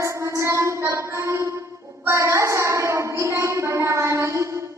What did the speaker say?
મજાની ટપકાની ઉપર જ આપણે ઊભી લાઈન બનાવવાની.